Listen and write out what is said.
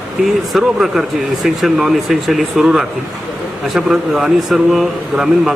ती सर्व प्रकारची essential, non essential ही सुरू राहतील. आणि सर्व ग्रामीण भागात.